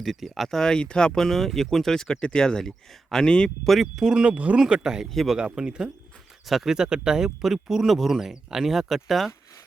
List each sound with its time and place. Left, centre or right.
0.0 s speech: centre
0.5 s speech: centre
3.8 s speech: centre; by 4.6 s right
4.6 s speech: centre
5.4 s speech: centre